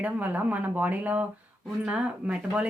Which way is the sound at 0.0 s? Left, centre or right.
Right.